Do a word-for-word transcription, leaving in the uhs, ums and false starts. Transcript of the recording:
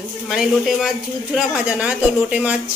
মানে লোটে মাছ ঝুরঝুরা ভাজা না, তো লোটে মাছ।